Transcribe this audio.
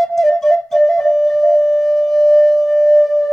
(no speech)